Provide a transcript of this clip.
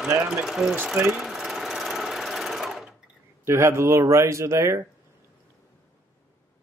Now I'm at full speed. Do have the little razor there.